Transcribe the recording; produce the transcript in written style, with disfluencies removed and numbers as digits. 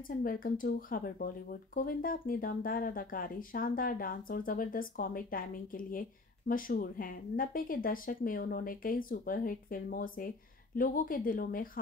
And welcome to Khabar Bollywood. Govinda अपनी दमदार अदाकारी, शानदार डांस और ज़बरदस्त कॉमिक टाइमिंग के लिए मशहूर हैं। 90 के दशक में उन्होंने कई सुपरहिट फिल्मों से लोगों के दिलों में।